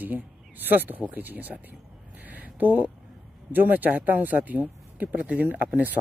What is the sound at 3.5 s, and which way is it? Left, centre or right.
Speech, right.